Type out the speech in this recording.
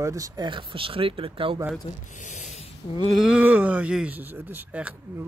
Het is echt verschrikkelijk koud buiten. Jezus, het is echt.